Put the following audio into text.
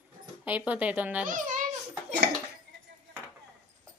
అయిపోతాయి తొందరగా.